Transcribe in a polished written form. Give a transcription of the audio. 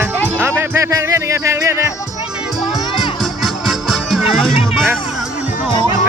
เอาแพงเรียนยังไง แพงเรียนนะ